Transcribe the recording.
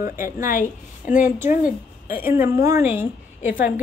At night, and then in the morning, if I'm